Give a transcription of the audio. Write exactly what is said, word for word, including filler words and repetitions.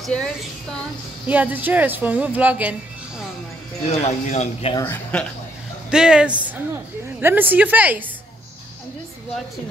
Jared's phone? Yeah, this Jared's phone. We're vlogging. Oh my god. You don't like me on the camera. This. I'm not doing it. Let me see your face. I'm just watching.